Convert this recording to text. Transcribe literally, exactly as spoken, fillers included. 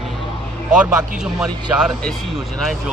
और बाकी जो हमारी चार ऐसी योजनाएं जो।